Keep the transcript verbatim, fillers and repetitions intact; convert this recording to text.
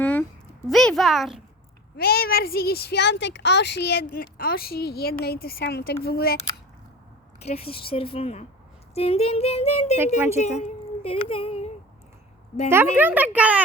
Wywar! Wywar z Igi Świątek, Oshi, jedno, Oshi jedno i to samo. Tak w ogóle krew jest czerwona. Dym, dym, dym, dym, dym, dym, Tak macie to. dym, dym, dym. Bang, bang. To wygląda.